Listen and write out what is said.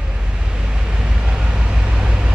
(no speech)